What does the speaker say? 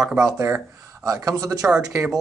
About there. It comes with a charge cable.